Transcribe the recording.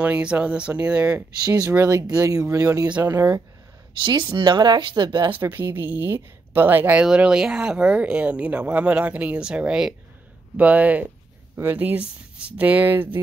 Want to use it on this one either. She's really good. You really want to use it on her. She's not actually the best for PvE, but like I literally have her, and you know, why am I not going to use her, right? But for these